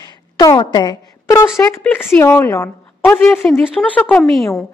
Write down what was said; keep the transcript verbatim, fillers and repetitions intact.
Τότε, προς έκπληξη όλων, ο διευθυντής του νοσοκομείου